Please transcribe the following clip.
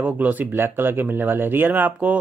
वो glossy black colour के मिलने वाले हैं। रियर में आपको